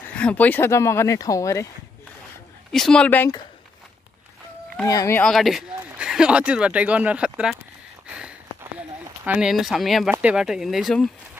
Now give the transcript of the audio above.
पैसा जम्मा गर्ने ठाउँ अरे, स्मल ब्याङ्क। अनि हामी अगाडि अच्युत भट्टराई गर्नु खतरा। अनि हेर्नुहोस्, हामी यहाँ बाटै बाटो हिँड्दैछौँ।